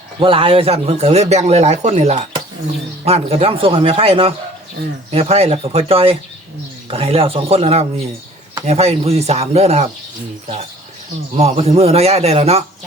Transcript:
ว่าหลายว่าซั่นเพิ่นก็เลยแบ่งหลายๆคนนี่ล่ะ บ้านก็นำส่งให้แม่ไพ่เนาะ แม่ไพ่แล้วก็พ่อจ้อย ก็ให้แล้วสองคนแล้วนะครับนี่แม่ไพ่เป็นผู้ที่สามเด้อนะครับก็ มอบมาถึงมือเนาะยายได้แล้วเนาะ